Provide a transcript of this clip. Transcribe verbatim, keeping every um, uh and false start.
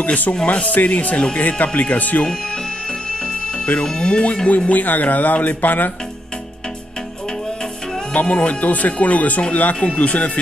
Que son más settings en lo que es esta aplicación, pero muy, muy, muy agradable, pana. Vámonos entonces con lo que son las conclusiones finales.